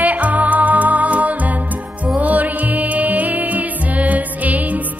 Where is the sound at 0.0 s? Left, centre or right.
Right.